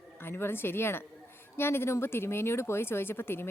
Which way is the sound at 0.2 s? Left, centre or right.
Left.